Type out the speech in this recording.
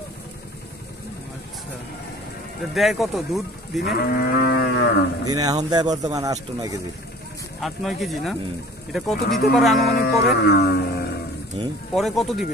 আচ্ছা, এটা দেয় কত দুধ দিনে? দিনে এখন দেয় বর্তমান 8-9 কেজি। 8-9 কেজি না? এটা কত দিতে পারে আনুমানিক পরে? পরে কত দিবে?